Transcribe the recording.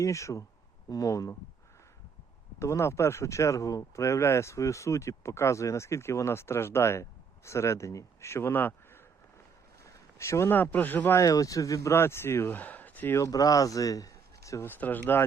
Іншу, умовно, то вона в першу чергу проявляє свою суть і показує, наскільки вона страждає всередині, що вона проживає оцю вібрацію, ці образи, цього страждання.